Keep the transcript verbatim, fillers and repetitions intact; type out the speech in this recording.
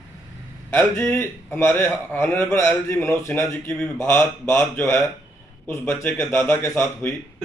LG हमारे honourable LG Manoj Sinha ji की भी बात बात जो है उस बच्चे के दादा के साथ हुई।